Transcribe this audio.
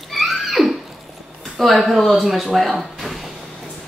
Oh, I put a little too much oil.